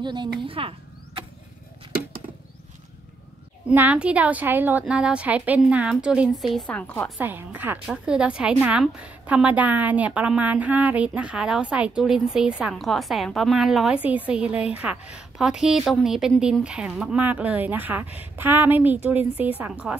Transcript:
อยู่ในนี้ค่ะ น้ำที่เราใช้ลดนะเราใช้เป็นน้ำจุลินทรีย์สังเคราะห์แสงค่ะก็คือเราใช้น้ำธรรมดาเนี่ยประมาณ5ลิตรนะคะเราใส่จุลินทรีย์สังเคราะห์แสงประมาณ100 ซีซีเลยค่ะเพราะที่ตรงนี้เป็นดินแข็งมากๆเลยนะคะถ้าไม่มีจุลินทรีย์สังเคราะห์